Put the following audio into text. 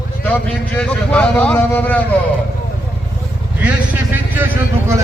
150, brawo, brawo, brawo. 250 tu.